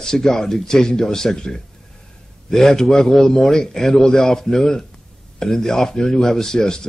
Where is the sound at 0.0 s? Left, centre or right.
Centre.